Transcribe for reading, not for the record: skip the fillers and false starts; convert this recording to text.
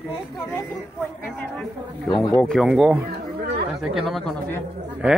¿Qué hongo, qué hongo? Pensé que no me conocía. ¿Eh?